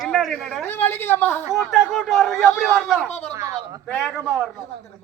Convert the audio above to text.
என்னடி என்னடா? வலிக்குதம்மா. கூப்பிட்டா கூப்பிட்டு வர்றதுக்கு எப்படி வரணும்? வேகமா வரணும்.